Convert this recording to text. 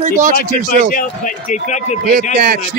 Three blocks and 2 steals. Deflected by Hit that.